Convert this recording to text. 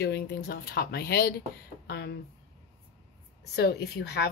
Doing things off the top of my head. So if you have